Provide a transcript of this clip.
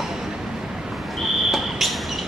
(no speech)